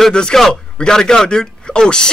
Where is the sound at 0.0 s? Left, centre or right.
Centre.